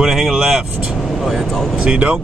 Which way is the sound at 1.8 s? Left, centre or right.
Right.